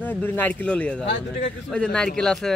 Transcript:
দুটি নারকেলও নিয়ে যাবো। ওই যে নারকেল আছে।